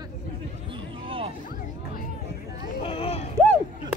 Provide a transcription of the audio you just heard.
Woo!